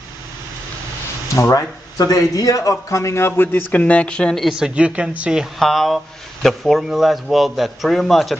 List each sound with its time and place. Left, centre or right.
1.3 s speech: left
3.8 s speech: centre
4.6 s speech: centre
5.6 s speech: centre